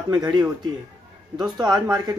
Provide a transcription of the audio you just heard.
में घड़ी होती है। दोस्तों आज मार्केट।